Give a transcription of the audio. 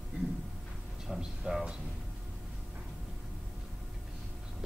Times 1,000. So